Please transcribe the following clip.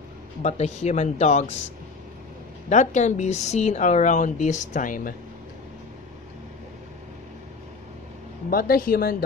But the human dogs that can be seen around this time. But the human